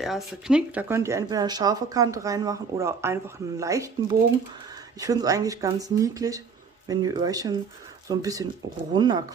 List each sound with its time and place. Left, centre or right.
0.0 s speech: centre